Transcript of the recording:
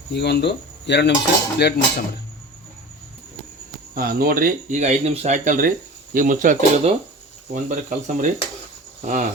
ಈಗ ಒಂದು 2 ನಿಮಿಷ ಪ್ಲೇಟ್ ಮುಚ್ಚಮ್ರಿ. ಹಾಂ, ನೋಡಿರಿ, ಈಗ 5 ನಿಮಿಷ ಆಯ್ತಲ್ರಿ. ಈಗ ಮುಚ್ಚಳ ತೆಗೆದು ಒಂದು ಬಾರಿ ಕಲ್ಸಮ್ರಿ. ಹಾಂ.